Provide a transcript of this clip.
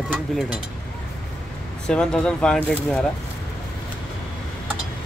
तीन प्लेट है, 7500 में आ रहा।